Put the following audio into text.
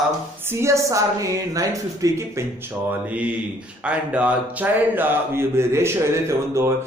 CSR ని 950కి పెంచాలి. And child ratio ఏదైతే ఉందో